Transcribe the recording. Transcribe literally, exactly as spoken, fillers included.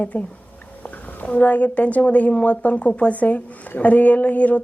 ते. समजा की त्यांच्यामध्ये हिंमत पण खूपच आहे. Real hero.